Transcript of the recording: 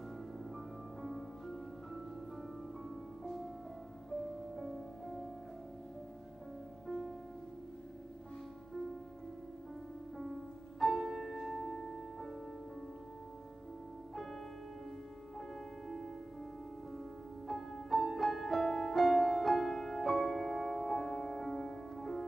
(no speech)